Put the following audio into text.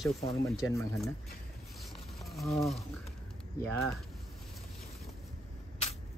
Số phone của mình trên màn hình đó. Oh, dạ.